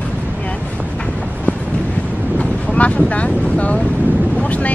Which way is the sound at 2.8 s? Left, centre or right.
Left.